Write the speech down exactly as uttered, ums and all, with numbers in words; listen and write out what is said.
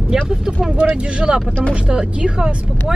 Я бы в таком городе жила, потому что тихо, спокойно.